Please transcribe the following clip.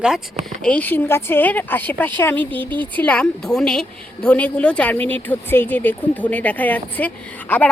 গাছ, এই শিম গাছের আশেপাশে আমি দিয়ে দিয়েছিলাম ধনে, ধনেগুলো জার্মিনেট হচ্ছে। এই যে দেখুন ধনে দেখা যাচ্ছে। আবার।